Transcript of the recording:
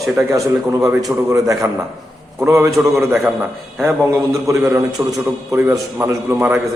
সেটাকে আসলে কোনোভাবেই ছোট করে দেখান না, কোনোভাবে ছোট করে দেখান না। হ্যাঁ, বঙ্গবন্ধুর পরিবারের অনেক ছোট ছোট পরিবার মানুষগুলো মারা গেছে।